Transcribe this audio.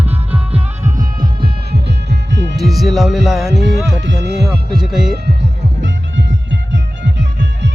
DJ लावलेला आहे आणि त्या ठिकाणी आपले जे काही.